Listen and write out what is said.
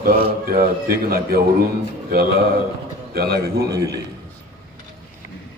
त्या चेक नाक्यावरून त्यांना घेऊन गेले.